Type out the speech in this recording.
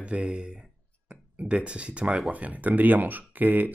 De este sistema de ecuaciones. Tendríamos que